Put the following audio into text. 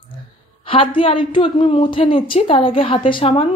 হাত দিয়ে আরেকটু একটু মুথে নিচ্ছি, তার আগে হাতে সামান্য।